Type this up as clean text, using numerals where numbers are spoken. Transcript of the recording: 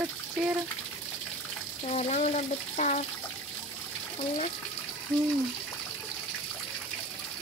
Kecil. Sekarang udah besar. Karena.